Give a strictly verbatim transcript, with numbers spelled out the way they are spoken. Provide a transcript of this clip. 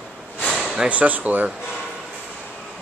Nice escalator.